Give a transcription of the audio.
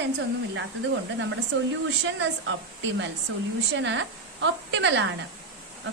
ഒന്നും ഇല്ലാത്തത് കൊണ്ട് നമ്മുടെ solution is optimal. Solution optimal ആണ്.